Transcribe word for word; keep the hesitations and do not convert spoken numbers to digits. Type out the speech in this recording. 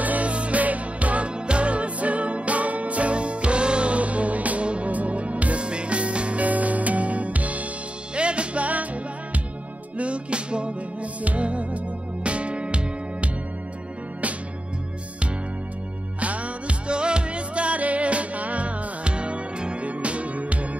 This way for those who want to go. That's me. Everybody looking for the answer. How the story started, how it will end.